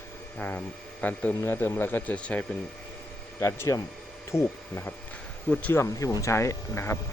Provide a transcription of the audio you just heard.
การเติมเนื้อเติมอะไรก็จะใช้เป็นการเชื่อมทูบนะครับ ลวดเชื่อมที่ผมใช้นะครับ